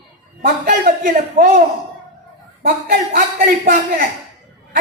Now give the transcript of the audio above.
மக்கள் மத்தியில போவோம், மக்கள் வாக்களிப்பாங்க.